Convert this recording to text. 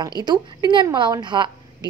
Itu dengan melawan hak.